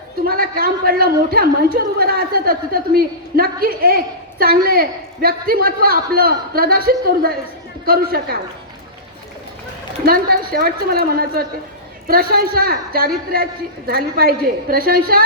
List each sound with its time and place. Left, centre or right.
0.3 s a man's voice: right
10.1 s a man's voice: right